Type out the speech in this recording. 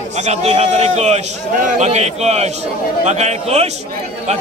পাকা 2021, পাকা 21, পাকা 21।